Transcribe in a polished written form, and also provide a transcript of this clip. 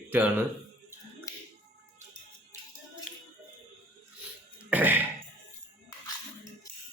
ആണ്.